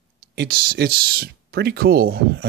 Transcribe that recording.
It's pretty cool.